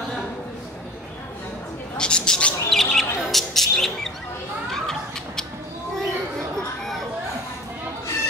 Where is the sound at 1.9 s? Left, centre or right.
Centre.